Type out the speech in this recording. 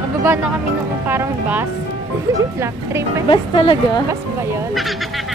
Nababa na kami nung parang bus. Lap trip. Bus talaga? Bus ba yun?